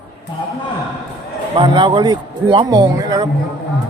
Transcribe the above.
บ้านเราก็เรียกหัวโมงนี่แหละครับ